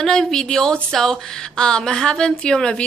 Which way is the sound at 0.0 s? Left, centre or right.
Centre.